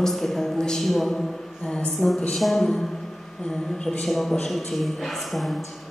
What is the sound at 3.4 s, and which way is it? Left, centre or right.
Speech, centre.